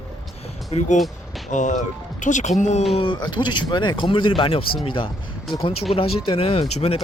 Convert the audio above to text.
그리고 토지 주변에 건물들이 많이 없습니다. 그래서 건축을 하실 때는 주변에